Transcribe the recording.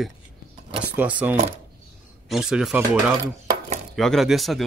A situação não seja favorável, eu agradeço a Deus.